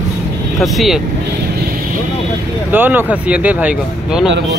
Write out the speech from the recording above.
खस्सी है, दोनों खस्सी है। दे भाई को दोनों।